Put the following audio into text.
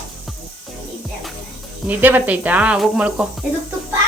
ನಿದ್ದೆ ಬರ್ತೈತಾ? ಹೋಗಿ ಮಲ್ಕೋ. ಇದು ತುಪ್ಪ.